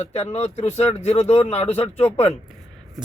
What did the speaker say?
9763026854.